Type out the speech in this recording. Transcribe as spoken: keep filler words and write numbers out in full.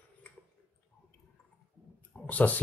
С.